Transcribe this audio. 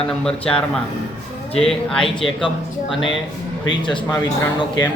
Number 4માં જે આઈ checkup અને free ચશ્મા વિતરણનો કેમ્પ.